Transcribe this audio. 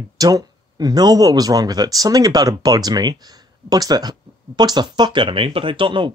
Don't know what was wrong with it. Something about it bugs me. Bugs the fuck out of me, but I don't know.